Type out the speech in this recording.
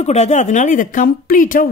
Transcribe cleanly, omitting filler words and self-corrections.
கூடாது. அதனால இதை கம்ப்ளீட்டாக.